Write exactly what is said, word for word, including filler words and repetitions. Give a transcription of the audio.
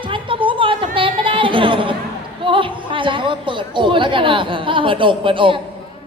ฉันก็move on จากเบสไม่ได้เลยเนี่ยโอ้ยตายแล้ว ใช้คำว่าเปิดอกแล้วกันนะ เปิดอก เปิดอก